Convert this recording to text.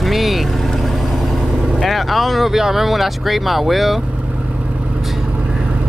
Mean. And I don't know if y'all remember when I scraped my wheel.